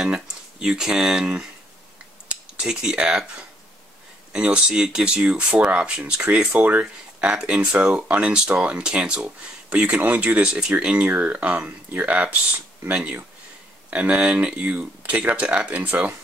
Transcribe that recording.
And you can take the app, and you'll see it gives you four options: create folder, AppInfo, uninstall, and cancel. But you can only do this if you're in your apps menu. And then you take it up to app info.